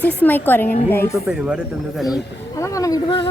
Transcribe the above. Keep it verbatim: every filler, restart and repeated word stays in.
This is my കൊരങ്ങൻ guys. ഇപ്പൊ പെരുമാറ്റത്തെന്ത്.